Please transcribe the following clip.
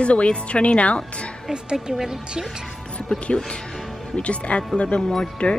This is the way it's turning out. It's looking really cute. Super cute. We just add a little bit more dirt.